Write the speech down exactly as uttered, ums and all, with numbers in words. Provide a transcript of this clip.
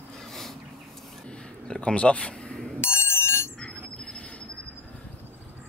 It comes off.